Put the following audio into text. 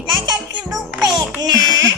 และฉันคือลูกเป็ดนะ